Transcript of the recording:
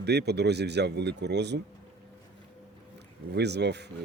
По дорозі взяв велику розу, визвав.